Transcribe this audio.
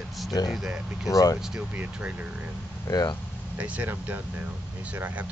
To do that because it would still be a trailer. And they said I'm done now. They said I have to.